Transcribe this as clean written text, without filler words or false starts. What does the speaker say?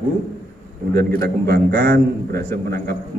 Kemudian kita kembangkan, berhasil menangkap.